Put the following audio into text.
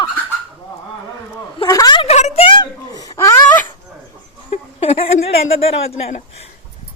ఖర్చు. చూడు ఎంత దూరం వచ్చినాను.